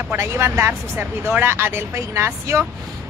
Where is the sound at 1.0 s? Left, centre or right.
Right.